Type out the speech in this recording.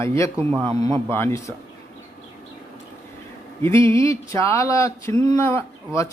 అయ్యకు మా అమ్మ బానిస. ఇది చాలా చిన్న.